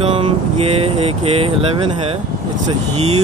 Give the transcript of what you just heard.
ये एक A11 है। It's a.